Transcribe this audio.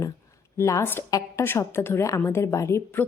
Last একটা সপ্তাহ ধরে আমাদের বাড়ির।